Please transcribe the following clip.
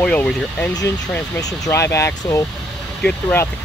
Oil with your engine, transmission, drive axle, good throughout the